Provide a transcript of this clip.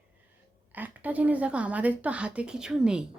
একটা জিনিস দেখো, আমাদের তো হাতে কিছু নেই।